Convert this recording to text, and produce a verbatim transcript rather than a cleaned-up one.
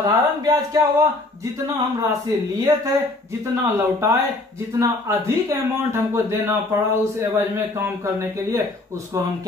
साधारण ब्याज क्या हुआ, जितना हम राशि लिए थे, जितना लौटाए, जितना अधिक अमाउंट हमको देना पड़ा उस एवज में काम करने के लिए, उसको हम।